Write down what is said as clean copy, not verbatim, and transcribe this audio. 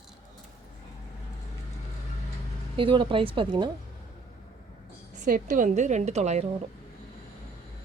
இதோட ப்ரைஸ் பார்த்திங்கன்னா செட்டு வந்து 2900 வரும்.